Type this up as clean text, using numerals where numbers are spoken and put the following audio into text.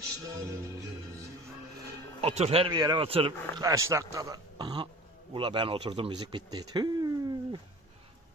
Otur, her bir yere otur. Kaç dakikada. Aha. Ula ben oturdum, müzik bitti. Tüh.